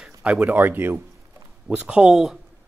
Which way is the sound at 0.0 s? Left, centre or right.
Centre.